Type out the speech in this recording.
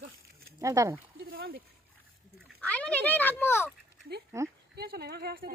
দাঁড়া। আমি এখানেই থাকবো। হ্যাঁ? টেনশন নাই, না।